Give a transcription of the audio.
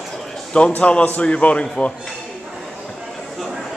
Don't tell us who you're voting for.